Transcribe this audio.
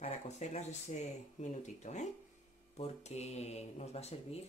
Para cocerlas ese minutito, ¿eh? Porque nos va a servir.